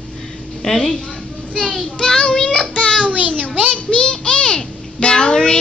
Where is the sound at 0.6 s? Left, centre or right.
Centre.